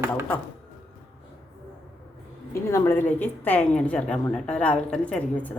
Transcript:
ഉണ്ടാവും കേട്ടോ. ഇനി നമ്മളിതിലേക്ക് തേങ്ങയാണ് ചേർക്കാൻ പോകുന്നത് കേട്ടോ. രാവിലെ തന്നെ ചിരകി വെച്ചത്.